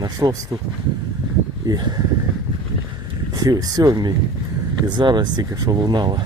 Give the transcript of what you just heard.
На шосту, і о сьомій, і зараз тільки що лунала.